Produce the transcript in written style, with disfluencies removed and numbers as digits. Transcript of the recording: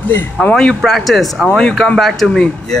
I want you practice. I want you come back to me. Yeah.